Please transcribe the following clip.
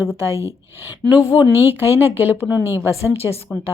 జరుగుతాయి. నువ్వు నీకైన గెలుపును నీ వశం చేసుకుంటావు.